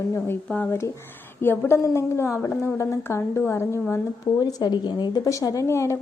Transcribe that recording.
ഇപ്പോൾ അവർ എവിടെ നിന്നെങ്കിലും അവിടെ നിന്ന് ഇവിടെ നിന്ന് കണ്ടു അറിഞ്ഞു വന്ന് പോരിച്ചടിക്കുകയാണ്. ഇതിപ്പോൾ ശരണ്യ.